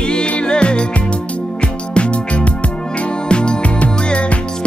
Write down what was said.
Feeling. Ooh, yeah.